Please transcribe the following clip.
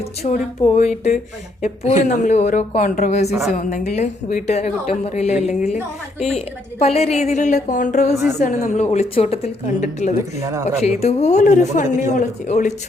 ഒളിച്ചോടി പോയിട്ട് എപ്പോഴും നമ്മൾ ഓരോ കോൺട്രവേഴ്സീസ്, ഒന്നെങ്കിൽ വീട്ടുകാരെ കുറ്റം പറയില്ല, അല്ലെങ്കിൽ ഈ പല രീതിയിലുള്ള കോൺട്രവേഴ്സീസാണ് നമ്മൾ ഒളിച്ചോട്ടത്തിൽ കണ്ടിട്ടുള്ളത്. പക്ഷേ ഇതുപോലൊരു ഫണ്ണി.